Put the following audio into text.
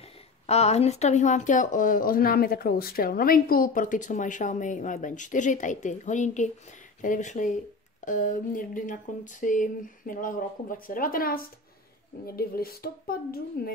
A hnedka bych vám chtěl oznámit takovou skvělou novinku pro ty, co mají Xiaomi Mi Band 4, tady ty hodinky, které vyšly někdy na konci minulého roku 2019, někdy v listopadu.